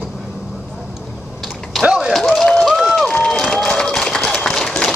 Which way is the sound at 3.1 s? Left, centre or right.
Centre.